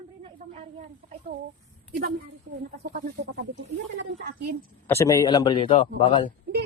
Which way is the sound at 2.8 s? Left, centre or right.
Right.